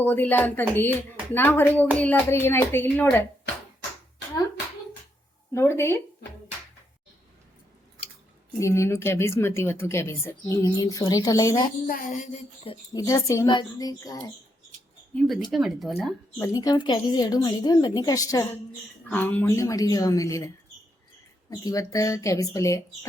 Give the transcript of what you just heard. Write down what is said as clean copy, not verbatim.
ಹೋಗೋದಿಲ್ಲ ಅಂತಂದು. ನಾ ಹೊರಗೆ ಹೋಗ್ಲಿಲ್ಲ ಆದ್ರೆ ಏನಾಯ್ತು? ಇಲ್ಲಿ ನೋಡ. ಹಾಂ, ನೋಡ್ದಿ? ನಿನ್ನೇನು ಕ್ಯಾಬೇಜ್ ಮತ್ತು ಇವತ್ತು ಕ್ಯಾಬೇಜ್. ನೀನು ಫೇವ್ರೇಟ್ ಅಲ್ಲ ಇದೆ? ಇದ ಸೇಮ್. ನೀನು ಬದ್ನಿಕಾಯಿ ಮಾಡಿದ್ವಲ್ಲ? ಬದ್ನಿಕಾಯಿ ಮತ್ತು ಕ್ಯಾಬೇಜ್ ಎರಡೂ ಮಾಡಿದ್ವಿ. ಒಂದು ಬದ್ನಿಕಾಯಿ ಅಷ್ಟೇ. ಹಾಂ, ಮೊನ್ನೆ ಮಾಡಿದ್ದೇವೆ ಆಮೇಲೆ ಇದು. ಮತ್ತು ಇವತ್ತು ಕ್ಯಾಬೇಜ್ ಪಲ್ಯ.